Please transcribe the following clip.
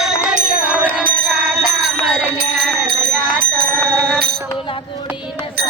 गवळण राधा मरण्या हृदयात. तुला गोडीन.